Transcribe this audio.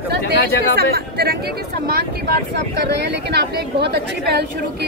जगह जगह पे तिरंगे के सम्मान की बात सब कर रहे हैं, लेकिन आपने एक बहुत अच्छी पहल शुरू की।